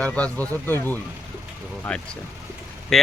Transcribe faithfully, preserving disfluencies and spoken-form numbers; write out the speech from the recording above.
চার পাঁচ বছর তো হইবই। আচ্ছা।